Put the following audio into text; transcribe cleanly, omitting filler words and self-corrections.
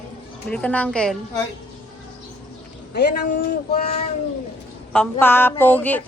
Bili ka na, Uncle. Ay. Ayan ang kuwan. Pampapogi.